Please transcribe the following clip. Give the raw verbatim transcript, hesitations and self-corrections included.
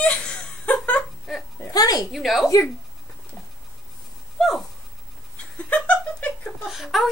Honey, You know? You're. Whoa. Oh my God. Oh.